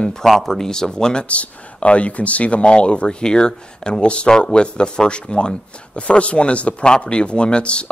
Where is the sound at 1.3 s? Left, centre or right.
Left.